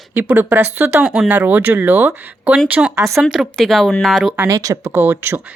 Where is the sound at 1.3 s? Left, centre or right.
Right.